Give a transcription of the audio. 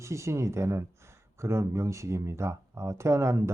희신이 되는 그런 명식입니다. 태어난